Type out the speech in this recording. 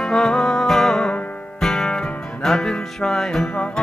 Oh, and I've been trying hard.